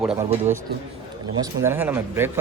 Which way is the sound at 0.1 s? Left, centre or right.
Right.